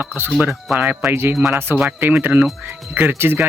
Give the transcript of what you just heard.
बकासूर बरं पळायला पाहिजे. मला असं वाटतंय मित्रांनो की घरचीच गाडी.